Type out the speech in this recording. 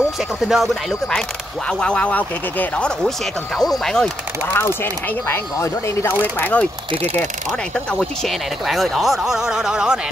Xe container bên này luôn các bạn. Wow wow wow wow, kìa kìa kìa, đó nó ủi xe cần cẩu luôn bạn ơi. Wow, xe này hay các bạn. Rồi nó đang đi đâu đây các bạn ơi? Kìa kìa kìa, nó đang tấn công qua chiếc xe này nè các bạn ơi. Đó đó đó đó đó đó nè.